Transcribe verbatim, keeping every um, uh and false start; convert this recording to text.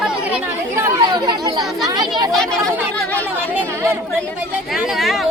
ரெண்டு.